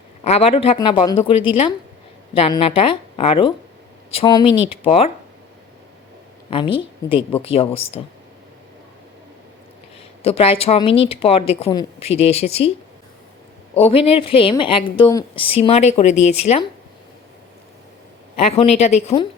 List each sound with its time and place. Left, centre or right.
0.3 s a woman's voice: left
2.3 s a woman's voice: left
6.5 s a woman's voice: centre
10.2 s a woman's voice: left
13.7 s a woman's voice: left
18.3 s a woman's voice: left